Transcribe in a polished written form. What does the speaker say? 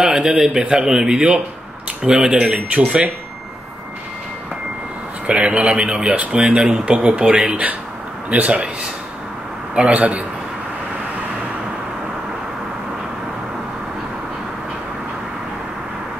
Antes de empezar con el vídeo, voy a meter el enchufe. Espera que mala mi novia, os pueden dar un poco por el... Ya sabéis. Ahora os atiendo.